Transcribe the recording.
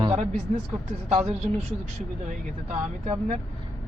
যারা বিজনেস করতেছে তাদের জন্য সুযোগ সুবিধা হয়ে গেছে। তো আমি তো আপনার